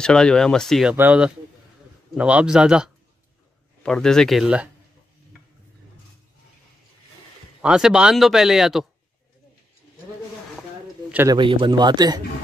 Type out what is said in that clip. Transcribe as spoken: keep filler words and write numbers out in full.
बछड़ा जो है मस्ती कर रहा है उधर, नवाबज़ादा पर्दे से खेल रहा है। वहाँ से बांध दो पहले या तो। चले भाई ये बनवाते हैं।